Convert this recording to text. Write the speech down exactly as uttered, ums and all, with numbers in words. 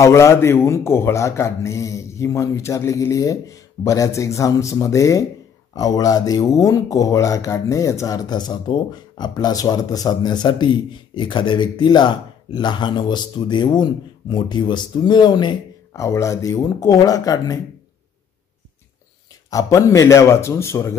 आवळा देऊन कोहळा काढणे ही म्हण विचारली गेली आहे बऱ्याच एक्झाम्समध्ये. आवळा देऊन कोहळा काढणे याचा अर्थ असा होतो, आपला स्वार्थ साधण्यासाठी एखाद्या व्यक्तीला लहान वस्तू देऊन मोठी वस्तू मिळवणे, आवळा देऊन कोहळा काढणे. आपण मेल्या वाचून स्वर्ग.